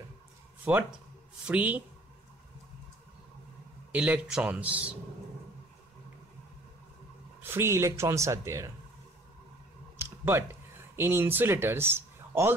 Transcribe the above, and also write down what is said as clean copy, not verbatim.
What? Free electrons. Free electrons are there. But in insulators, all